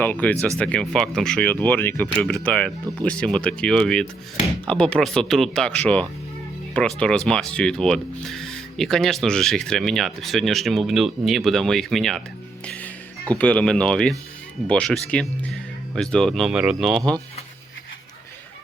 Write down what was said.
Сталкується з таким фактом, що його дворники приобретають, допустимо, такий вид, або просто труть так, що просто розмастюють воду. І, звісно ж, їх треба міняти. В сьогоднішньому дні будемо їх міняти. Купили ми нові, бошевські, ось до номер одного.